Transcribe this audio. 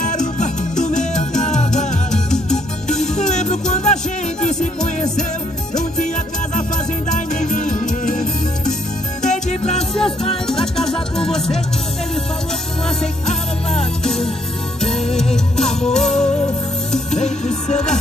Garupa do meu cavalo. Lembro quando a gente se conheceu, não tinha casa, fazenda e nem dinheiro. Pedi pra seus pais pra casar com você, ele falou que não aceitava pra quê. Vem, amor, vem pro seu.